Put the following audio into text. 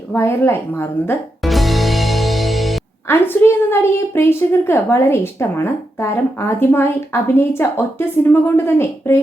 വൈറലായി മാറുന്നത്. അൻസുരി എന്ന നടിയെ പ്രേക്ഷകർക്ക് വളരെ ഇഷ്ടമാണ്. താരം ആദ്യമായി അഭിനയിച്ച ഒറ്റ സിനിമ കൊണ്ട് തന്നെ.